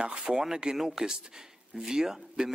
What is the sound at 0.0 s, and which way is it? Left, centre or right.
Speech, right.